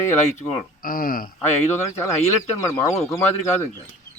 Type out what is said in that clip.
ఇలా ఇచ్చుకున్నాడు. ఆ 500 చాలా హైలైట్ అనమాట, మామూలు ఒక మాదిరి కాదు ఇంకా.